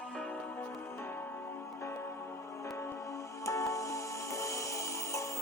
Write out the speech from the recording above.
(no speech)